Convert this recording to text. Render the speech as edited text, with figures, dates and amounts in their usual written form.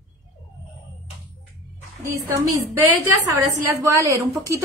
Listo, mis bellas, ahora sí las voy a leer un poquito.